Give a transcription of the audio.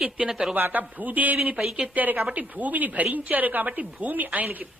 ఎత్తిన తరువాత భూదేవిని పైకెత్తారు కాబట్టి, భూమిని భరించారు కాబట్టి భూమి ఆయనకి.